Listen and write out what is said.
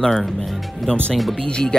Learn, man. You know what I'm saying? But BG